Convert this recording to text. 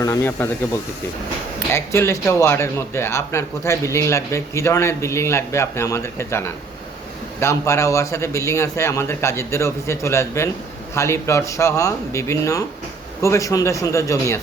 আমি আপনাদেরকে বলতেছি, 41টা ওয়ার্ডের মধ্যে আপনার কোথায় বিল্ডিং লাগবে, কী ধরনের বিল্ডিং লাগবে আপনি আমাদেরকে জানান। দামপাড়া ওয়াসাতে বিল্ডিং আছে, আমাদের কাজীদের অফিসে চলে আসবেন। খালি প্লট সহ বিভিন্ন খুবই সুন্দর সুন্দর জমি আছে।